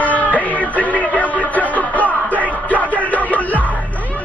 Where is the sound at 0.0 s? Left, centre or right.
Left.